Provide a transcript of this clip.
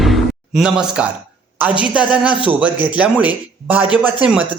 नमस्कार. अजितदादांना सोबत घेतल्यामुळे भाजपाचे मतदार.